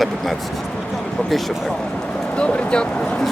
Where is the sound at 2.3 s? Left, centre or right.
Centre.